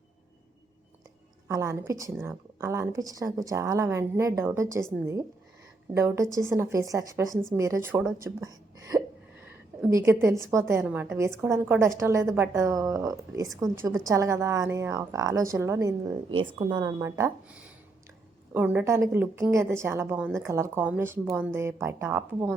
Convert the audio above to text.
అలా అనిపించింది నాకు. అలా అనిపించి నాకు చాలా వెంటనే డౌట్ వచ్చేసింది. డౌట్ వచ్చేసి నా ఫేస్లో ఎక్స్ప్రెషన్స్ మీరే చూడొచ్చు, మీకే తెలిసిపోతాయి అనమాట. వేసుకోవడానికి కూడా ఇష్టం లేదు, బట్ వేసుకొని చూపించాలి కదా అనే ఒక ఆలోచనలో నేను వేసుకున్నాను అనమాట. ఉండటానికి లుకింగ్ అయితే చాలా బాగుంది, కలర్ కాంబినేషన్ బాగుంది, పై టాప్ బాగుంది.